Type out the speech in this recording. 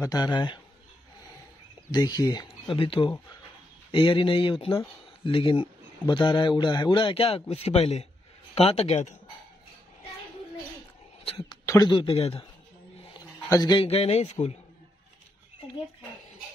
बता रहा है। देखिए अभी तो एयर ही नहीं है उतना, लेकिन बता रहा है उड़ा है। उड़ा है क्या? इसके पहले कहाँ तक गया था? अच्छा, थोड़ी दूर पे गया था। आज गए नहीं स्कूल? तबीयत खराब।